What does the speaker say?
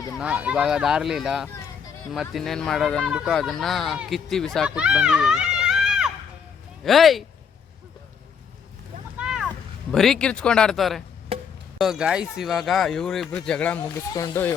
ಅದನ್ನು ಇವಾಗ ಅದಾರಲಿಲ್ಲ, ಮತ್ತು ಇನ್ನೇನು ಮಾಡೋದು ಅಂದ್ಬಿಟ್ಟು ಅದನ್ನು ಕಿತ್ತಿ ಬಿಸಾಕ್ಬಿಟ್ಟು ಬಂದಿದ್ದೀವಿ. ಏಯ್, ಬರೀ ಕಿರ್ಚ್ಕೊಂಡು ಆಡ್ತಾರೆ ಗಾಯ್ಸ್. ಇವಾಗ ಇವರಿಬ್ರು ಜಗಳ ಮುಗಿಸ್ಕೊಂಡು.